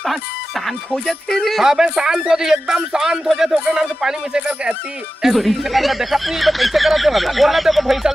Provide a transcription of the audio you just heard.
शांत हो जाथे रे। हाँ बे, शांत हो जाए, एकदम शांत हो जाथे। ओकर नाम से पानी में से करके ऐसी, ऐसी, ऐसे करके देखत नहीं बे, कैसे करत हे बे? ओला देखो, भैंसा